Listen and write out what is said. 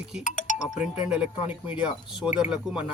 మా print and electronic media సోదరులకు, మా.